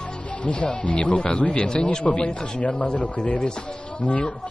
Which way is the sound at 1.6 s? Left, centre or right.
Left.